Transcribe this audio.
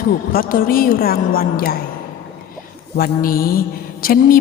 ถูกลอตเตอรี่รางวัลใหญ่ วันนี้ฉันมี